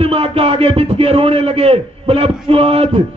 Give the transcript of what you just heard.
आगे आगे बिछ के रोने लगे, बोला भाइयों आज।